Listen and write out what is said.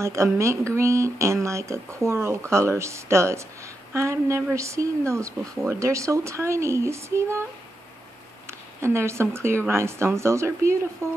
Like a mint green and like a coral color studs. I've never seen those before. They're so tiny. You see that? And there's some clear rhinestones. Those are beautiful.